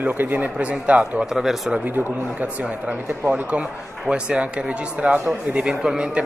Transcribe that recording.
Quello che viene presentato attraverso la videocomunicazione tramite Polycom può essere anche registrato ed eventualmente